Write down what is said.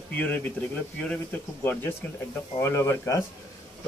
পিওরের ভিতরে, এগুলো পিওরের ভিতরে খুব গর্জিয়াস, কিন্তু একদম অল ওভার কাজ।